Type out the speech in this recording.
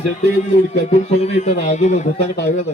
ಜಂಡಿ ನೋಡಿ ಕಬ್ಬಿನ ಪಗಣ ಇಟ್ಟಾರ ಆಜು ಸುತ್ತಾಗ ನಾವೇ ಅದ.